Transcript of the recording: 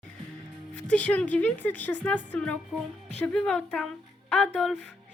W 1916 roku przebywał tam Adolf.